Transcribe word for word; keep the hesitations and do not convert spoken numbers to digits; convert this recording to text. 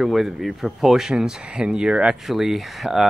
With your proportions, and you're actually uh,